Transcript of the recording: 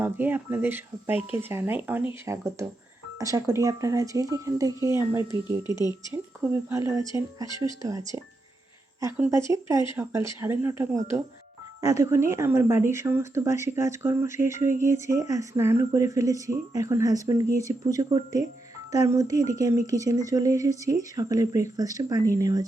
ব্লগে আপনাদের সবাইকে জানাই অনেক স্বাগত। আশা করি আপনারা যে যেখান থেকে আমার ভিডিওটি দেখছেন খুবই ভালো আছেন আর সুস্থ আছেন। এখন বাজে প্রায় সকাল 9:30 মতো। এতক্ষণে আমার বাড়ির সমস্ত বাসি কাজকর্ম শেষ হয়ে গিয়েছে আর স্নানও করে ফেলেছি। এখন হাজব্যান্ড গিয়েছে পুজো করতে, তার মধ্যে এদিকে আমি কিচেনে চলে এসেছি সকালের ব্রেকফাস্টটা বানিয়ে নেওয়ার।